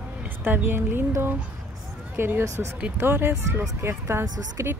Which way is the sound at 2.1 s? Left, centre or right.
Right.